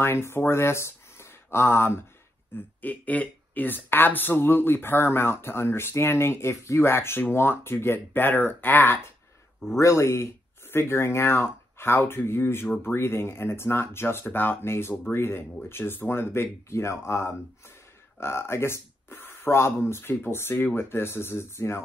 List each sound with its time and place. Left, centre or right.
0.0 s speech: left
2.5 s speech: left
9.8 s speech: left